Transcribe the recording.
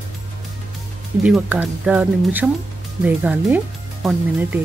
ఇది ఒక అర్ధ నిమిషం వేగాలి, 1 మినిట్.